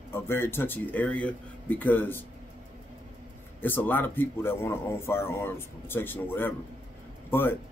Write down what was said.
A very touchy area because it's a lot of people that want to own firearms for protection or whatever. But